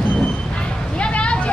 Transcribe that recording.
你要不要？